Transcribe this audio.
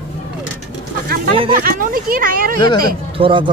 আনো নেকি? নাই আৰু ইয়াতে।